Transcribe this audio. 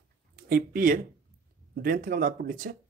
এই পি এর ড্রেন থেকে আমাদের আউটপুট নিচ্ছে।